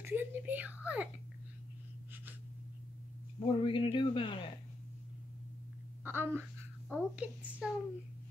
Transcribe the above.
It's gonna be hot. What are we gonna do about it? I'll get some.